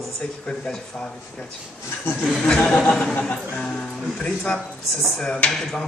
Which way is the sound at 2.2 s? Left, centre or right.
Centre.